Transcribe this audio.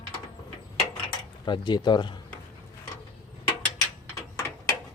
Radiator.